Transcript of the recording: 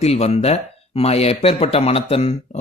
வந்த எப்பேற்பட்ட மனத்தன்?